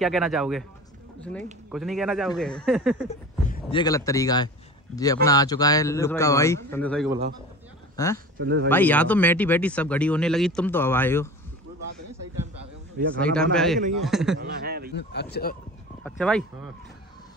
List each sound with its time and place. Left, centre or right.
0.0 s speech: centre
3.1 s a sound: left
3.7 s speech: centre
7.9 s a sound: centre
8.4 s a man's voice: right
8.6 s speech: centre
13.2 s speech: centre
14.4 s a man's voice: right
14.9 s speech: left
16.0 s speech: centre